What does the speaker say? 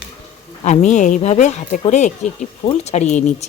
আমি এইভাবে হাতে করে একটি একটি ফুল ছাড়িয়ে নিচ্ছি।